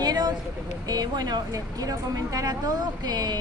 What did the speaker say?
Bueno, les quiero comentar a todos que